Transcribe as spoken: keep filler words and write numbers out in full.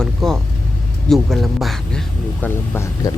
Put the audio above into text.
มันก็ อยู่กันลำบากนะอยู่กันลำบากเดือด